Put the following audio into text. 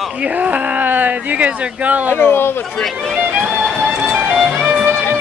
God, you guys are gullible. I know all the tricks.